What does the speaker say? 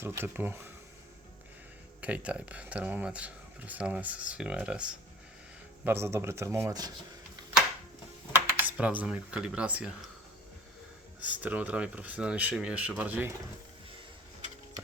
Typu K-Type, termometr profesjonalny z firmy RS. Bardzo dobry termometr. Sprawdzam jego kalibrację z termometrami profesjonalniejszymi jeszcze bardziej.